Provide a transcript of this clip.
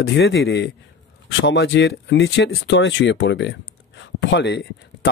ধীরে ধীরে সমাজের নিচের স্তরে চুইয়ে পড়বে। ফলে।